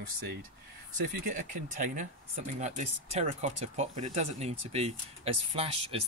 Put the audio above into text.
Seed. So if you get a container, something like this terracotta pot, but it doesn't need to be as flash as